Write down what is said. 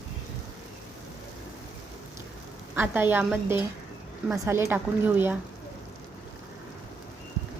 आता यामध्ये मसाले टाकून घेऊया.